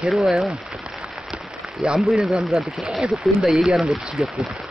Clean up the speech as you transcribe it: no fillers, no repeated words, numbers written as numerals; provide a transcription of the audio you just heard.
괴로워요. 안 보이는 사람들한테 계속 보인다 얘기하는 것도 지겹고.